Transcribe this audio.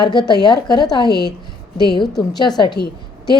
मार्ग तयार करत आहेत. देव तुमच्यासाठी ते.